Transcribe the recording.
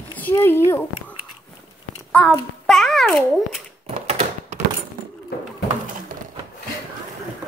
Show you a battle.